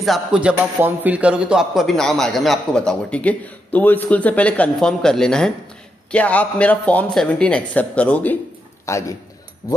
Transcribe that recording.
आपको जब आप फॉर्म फिल करोगे तो आपको अभी नाम आएगा, मैं आपको बताऊंगा, ठीक है। तो वो स्कूल से पहले कंफर्म कर लेना है, क्या आप मेरा फॉर्म 17 एक्सेप्ट करोगे। आगे।